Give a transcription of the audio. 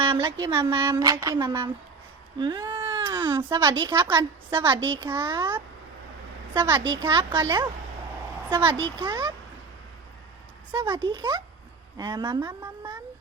มลักกี้มามัมลักกี้มามัม สวัสดีครับก่อน สวัสดีครับ สวัสดีครับก่อนเร็ว สวัสดีครับ สวัสดีครับ มามามามา